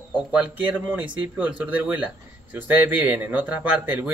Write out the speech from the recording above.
O cualquier municipio del sur del Huila. Si ustedes viven en otra parte del Huila,